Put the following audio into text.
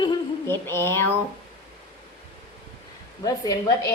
เจ็บแอว เบิดเส้นเบิดแอ